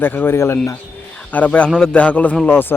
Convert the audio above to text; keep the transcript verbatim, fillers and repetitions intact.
দেখা করে গেলেন না। আর ভাই, আপনারা দেখা করলে লস।